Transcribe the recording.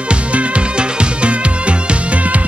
(no speech)